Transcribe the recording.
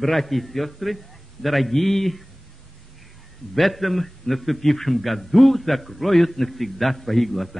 Братья и сестры, дорогие, в этом наступившем году закроют навсегда свои глаза.